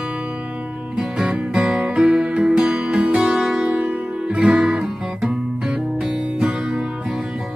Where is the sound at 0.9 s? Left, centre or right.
Centre.